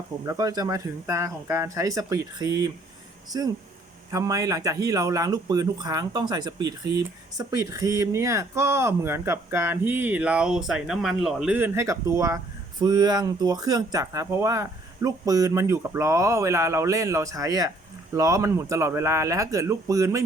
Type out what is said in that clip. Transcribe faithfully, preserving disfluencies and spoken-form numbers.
ผมแล้วก็จะมาถึงตาของการใช้ Speed Cream ซึ่ง ทำไมหลังจากที่เราล้างลูกปืนทุกครั้งต้องใส่ Speed Cream Speed Cream เนี่ยก็เหมือนกับการที่เราใส่น้ำมันหล่อลื่นให้กับตัวเฟืองตัวเครื่องจักรนะเพราะว่าลูกปืนมันอยู่กับล้อ เวลาเราเล่นเราใช้อะล้อมันหมุนตลอดเวลา และถ้าเกิดลูกปืนไม่